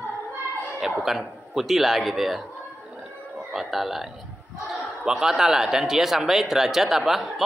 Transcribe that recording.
Ya, bukan kutila gitu ya. Waqatala ya. Waqatala, dan dia sampai derajat apa?